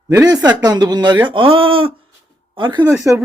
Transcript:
Nereye saklandı bunlar ya? Aa! Arkadaşlar.